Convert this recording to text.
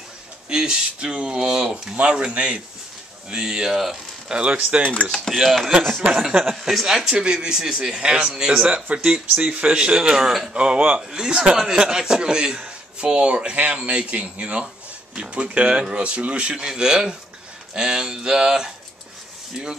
Is to marinate the. That looks dangerous. Yeah, this one is actually, this is a ham needle. Is that for deep sea fishing or what? This one is actually for ham making, you know. You put your solution in there, and you